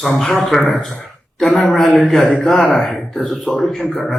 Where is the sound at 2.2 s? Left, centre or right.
Left.